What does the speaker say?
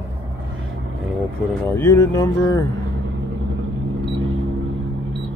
And we'll put in our unit number.